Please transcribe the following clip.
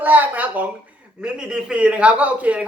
แรกนะครับของมิน EDC นะครับก็โอเค.